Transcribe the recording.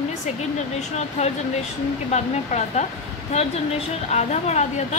हमने second generation और third generation के बारे में पढ़ा था। थर्ड जनरेशन आधा पढ़ा दिया था।